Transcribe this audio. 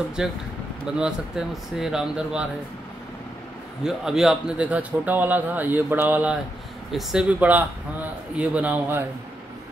Subject बनवा सकते हैं मुझसे। राम दरबार है ये, अभी आपने देखा छोटा वाला था, ये बड़ा वाला है, इससे भी बड़ा हाँ ये बना हुआ है।